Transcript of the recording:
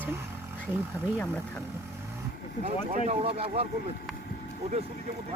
সেইভাবেই আমরা থাকব। জলটা ওরা ব্যবহার করবে, ওদের সুবিধে মতো।